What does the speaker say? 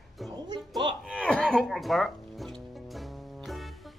Holy fuck.